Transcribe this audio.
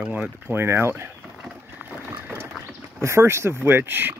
I wanted to point out. The first of which